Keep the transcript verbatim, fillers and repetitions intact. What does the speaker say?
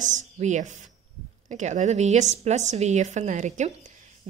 V F. Okay, അതായത് V S plus V F എന്നായിരിക്കും.